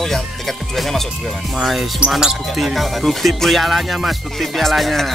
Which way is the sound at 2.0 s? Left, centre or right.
Right.